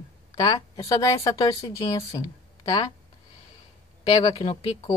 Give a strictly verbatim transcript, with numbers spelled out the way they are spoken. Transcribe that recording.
tá? É só dar essa torcidinha assim, tá? Pego aqui no picô.